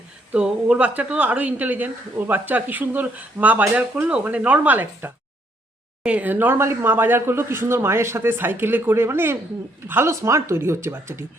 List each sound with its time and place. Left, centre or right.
0.3 s speech: centre; by 11.3 s right